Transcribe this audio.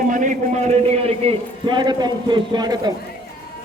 అనిల్ కుమార్ రెడ్డి గారికి స్వాగతం, సుస్వాగతం.